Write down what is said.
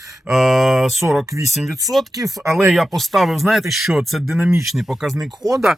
48%, але я поставив, знаєте що, це динамічний показник хода.